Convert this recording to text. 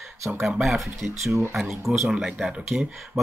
Some can buy at 52, and it goes on like that, okay? But